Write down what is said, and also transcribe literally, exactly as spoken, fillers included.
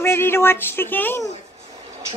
Ready to watch the game?